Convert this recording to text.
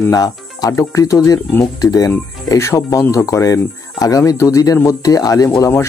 না, আটককৃতদের মুক্তি দেন, এইসব বন্ধ করেন। আগামী দুদিনের মধ্যে আলেম ওলামার।